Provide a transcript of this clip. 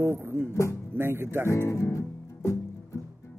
Mijn gedachten.